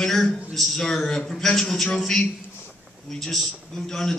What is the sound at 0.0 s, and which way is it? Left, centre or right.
A man's voice, centre.